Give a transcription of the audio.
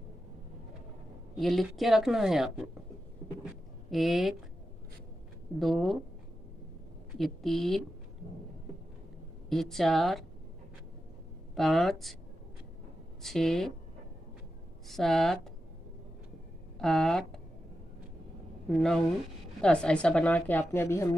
ये लिख के रखना है आपने। 1 2 ये 3 ये 4 5 6 7 8 9 10, ऐसा बना के आपने अभी हमने।